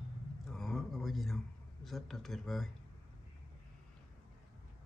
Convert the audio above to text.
Đó, các bác nhìn không? Rất là tuyệt vời.